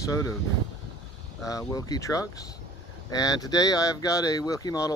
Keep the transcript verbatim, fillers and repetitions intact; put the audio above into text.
Episode of uh, Wilke Trucks, and today I've got a Wilke Model.